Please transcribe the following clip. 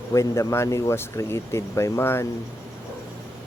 When the money was created by man.